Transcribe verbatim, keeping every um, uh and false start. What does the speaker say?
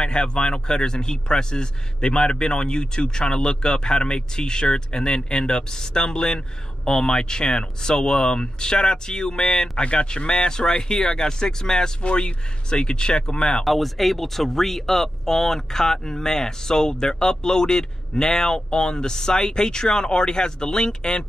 Have vinyl cutters and heat presses. They might have been on YouTube trying to look up how to make t-shirts and then end up stumbling on my channel. So um, shout out to you, man. I got your mask right here. I got six masks for you so you can check them out. I was able to re-up on cotton masks, so they're uploaded now on the site. Patreon already has the link and